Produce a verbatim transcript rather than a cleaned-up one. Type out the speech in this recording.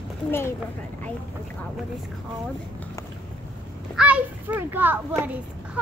Neighborhood. I forgot what it's called. I forgot what it's called.